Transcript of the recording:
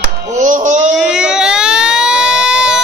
ओहो।